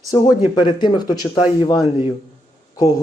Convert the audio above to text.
Сьогодні перед тими, хто читає Євангелію, кого